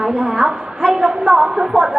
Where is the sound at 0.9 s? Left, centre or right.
Centre.